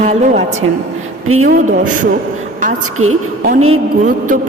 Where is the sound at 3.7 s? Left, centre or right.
Right.